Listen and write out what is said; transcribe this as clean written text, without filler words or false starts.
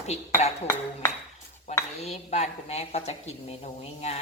พริกปลาทู วันนี้บ้านคุณแม่ก็จะกินเมนูง่ายๆ